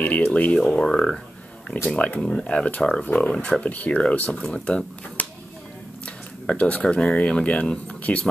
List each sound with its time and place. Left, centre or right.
0.0 s speech: left
0.6 s speech: centre
2.4 s speech: centre
2.8 s speech: centre
3.3 s speech: left
4.3 s speech: centre
5.2 s a sound: left
6.4 s speech: left